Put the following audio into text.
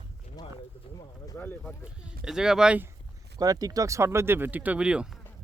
এই জায়গা ভাই কয়টা টিকটক শর্ট লই দেবে, টিকটক ভিডিও।